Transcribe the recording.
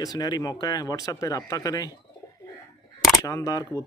ये सुनहरी मौका है, व्हाट्सएप पे राब्ता करें। शानदार कबूतर।